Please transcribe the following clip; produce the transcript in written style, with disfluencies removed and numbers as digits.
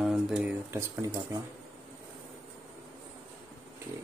வந்து டெஸ்ட் பண்ணி பார்க்கலாம். ஓகே.